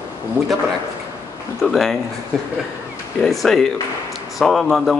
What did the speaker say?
Com muita prática. Muito bem. E é isso aí. Só mandar um